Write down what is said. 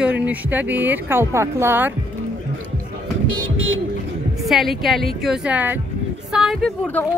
Görünüşdə bir kalpaklar. Səliqəli, gözəl. Sahibi burada.